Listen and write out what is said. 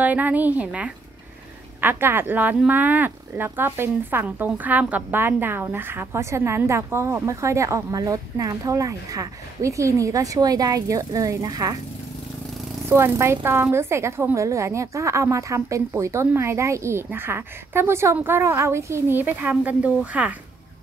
ยนะนี่เห็นไหม อากาศร้อนมาก แล้วก็เป็นฝั่งตรงข้ามกับบ้านดาวนะคะ เพราะฉะนั้นดาวก็ไม่ค่อยได้ออกมารดน้ำเท่าไหร่ค่ะ วิธีนี้ก็ช่วยได้เยอะเลยนะคะ ส่วนใบตองหรือเศษกระทงเหลือๆเนี่ยก็เอามาทำเป็นปุ๋ยต้นไม้ได้อีกนะคะ ท่านผู้ชมก็ลองเอาวิธีนี้ไปทำกันดูค่ะ